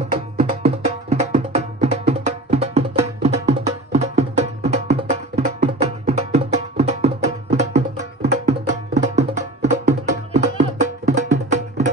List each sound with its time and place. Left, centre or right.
0.4 s music: centre